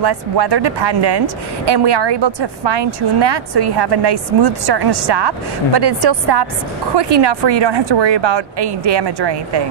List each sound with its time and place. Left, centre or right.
0.0 s speech: right